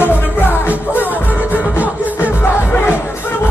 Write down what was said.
On the ride.